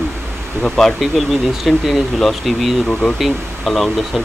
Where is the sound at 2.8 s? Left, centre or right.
Centre.